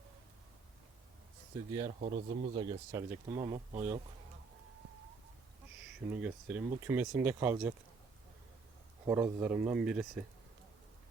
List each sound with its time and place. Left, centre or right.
2.0 s speech: right
6.1 s speech: centre
9.0 s speech: centre